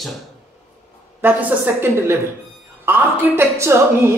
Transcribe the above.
That is the second level. Architecture means